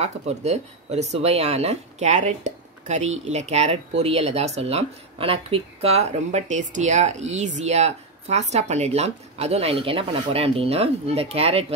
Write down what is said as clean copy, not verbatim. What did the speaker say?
பார்க்க போகிறது ஒரு சுவையான கேரட் கறி இல்லை கேரட் பொரியல் ஏதாவது சொல்லலாம். ஆனால் குவிக்காக, ரொம்ப டேஸ்டியாக, ஈஸியாக, ஃபாஸ்ட்டாக பண்ணிடலாம். அதுவும் நான் இன்றைக்கி என்ன பண்ண போகிறேன் அப்படின்னா, இந்த கேரட்.